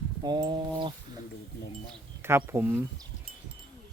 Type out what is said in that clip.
อ๋อ มันดูดนมมาก ครับผม